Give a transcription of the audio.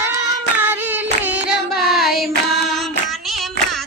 મારી લીરબાઈ માં. માને.